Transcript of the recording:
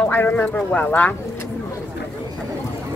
I remember well, huh?